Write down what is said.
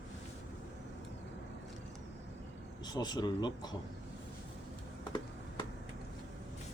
소스를 넣고.